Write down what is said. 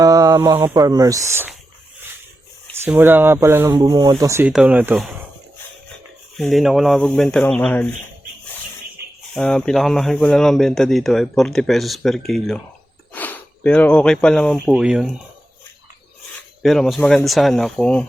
Mga ka-farmers, simula nga pala nung bumunga tong sitaw na to, hindi na ako nakapagbenta ng mahal. Pinakamahal ko lang ng benta dito ay 40 pesos per kilo. Pero okay pa naman po yun. Pero mas maganda sana kung